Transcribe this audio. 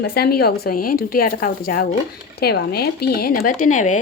မဆမ်းမိတော့ဘူးဆိုရင်ဒုတိယတစ်ခေါက်သကြားကိုထည့်ပါမယ်။ပြီးရင်နံပါတ်1နဲ့ပဲ။